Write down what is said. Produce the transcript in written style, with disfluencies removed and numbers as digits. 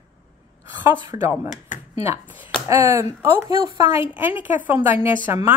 Gadverdamme. Nou, ook heel fijn. En ik heb van Danessa.